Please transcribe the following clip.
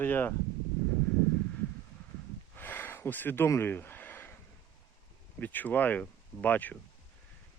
Я усвідомлюю, відчуваю, бачу.